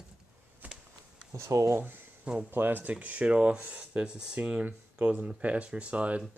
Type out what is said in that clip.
This whole little plastic shit off. There's a seam, goes on the passenger side.